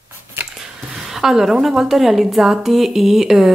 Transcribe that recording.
Allora, una volta realizzati i